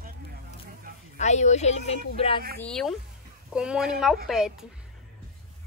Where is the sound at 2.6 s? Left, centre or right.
Centre.